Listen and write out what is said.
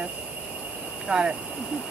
Got it.